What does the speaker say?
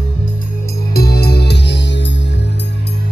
(no speech)